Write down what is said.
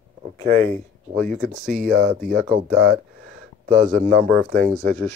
Okay, well, you can see the Echo Dot does a number of things. I just